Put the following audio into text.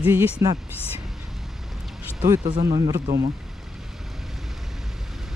Где есть надпись, что это за номер дома.